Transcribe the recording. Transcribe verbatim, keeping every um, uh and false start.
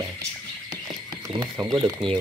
Cũng không có được nhiều.